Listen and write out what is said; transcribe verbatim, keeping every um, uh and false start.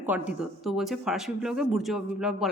কর দিত। তো বলছে ফরাসি বিপ্লবকে বুর্জোয়া বিপ্লব বলা।